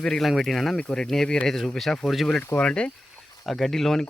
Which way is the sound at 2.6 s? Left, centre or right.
Left.